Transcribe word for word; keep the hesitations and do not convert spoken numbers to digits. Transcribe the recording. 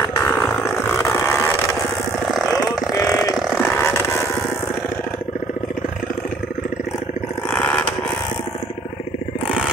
Oke.